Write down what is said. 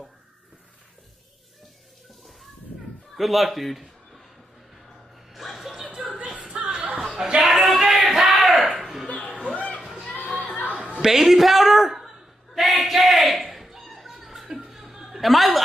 Good luck, dude. What did you do this time? I got no baby powder! Baby powder? Baking! Am I?